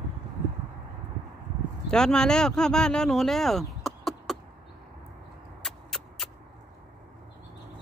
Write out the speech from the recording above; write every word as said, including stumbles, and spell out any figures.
จอดมาแล้วเข้าบ้านแล้วหนูแล้ว